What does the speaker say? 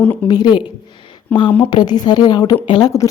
అవును మీరే. మా అమ్మ ప్రతిసారి రావడం ఎలా కుదురుతుంది?